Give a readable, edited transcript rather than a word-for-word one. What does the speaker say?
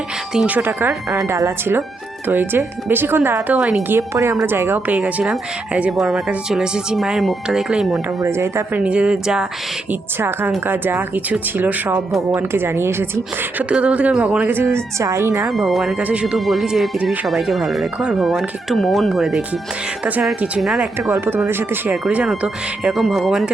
300 টাকার ডালা ছিল। তো এই যে বেশিক্ষণ দাঁড়াতেও হয়নি, গিয়ে পরে আমরা জায়গাও পেয়ে গেছিলাম। আর এই যে বড়মার কাছে চলে এসেছি, মায়ের মুখটা দেখলেই মনটা ভরে যায়। তারপরে নিজেদের যা ইচ্ছা আকাঙ্ক্ষা যা কিছু ছিল সব ভগবানকে জানিয়ে এসেছি। সত্যি কথা বলতে আমি ভগবানের কাছে কিছু চাই না, ভগবানের কাছে শুধু বলি যে পৃথিবীর সবাইকে ভালো রেখো, আর ভগবানকে একটু মন ভরে দেখি, তাছাড়া আর কিছুই না। আর একটা গল্প তোমাদের সাথে শেয়ার করি, জানো তো, এরকম ভগবানকে।